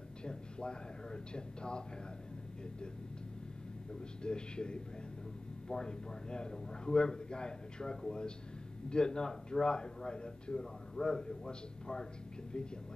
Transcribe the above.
Tent flat hat or a tent top hat, and it didn't. It was disc shape, and Barney Barnett or whoever the guy in the truck was did not drive right up to it on a road. It wasn't parked conveniently.